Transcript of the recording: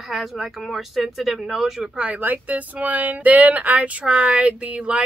Has like a more sensitive nose, you would probably like this one. Then I tried the